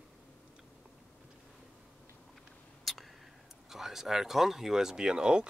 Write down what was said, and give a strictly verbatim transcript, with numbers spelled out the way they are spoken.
Car has aircon, U S B and aux.